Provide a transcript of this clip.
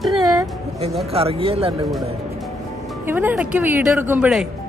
ഞാൻ കറങ്ങിയല്ല എന്റെ കൂടെ. ഇവനിടയ്ക്ക് വീട് എടുക്കുമ്പോഴേ.